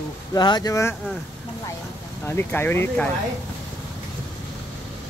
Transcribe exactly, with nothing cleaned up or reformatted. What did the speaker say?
เหรอฮะใช่ไหมอ่า มันไหล อ่านี่ไก่วันนี้ไก่